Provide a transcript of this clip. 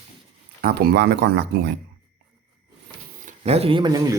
ผมวางไว้ก่อนหลักหน่วย แล้วทีนี้มันยังเหลือ